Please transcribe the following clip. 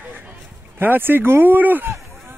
Tá seguro.